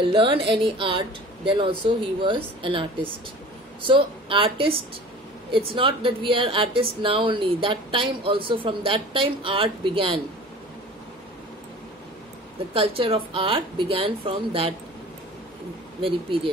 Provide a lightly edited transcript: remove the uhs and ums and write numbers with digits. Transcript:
Learn any art, then also he was an artist. So artist, it's not that we are artists now only. That time also, from that time art began. The culture of art began from that very period.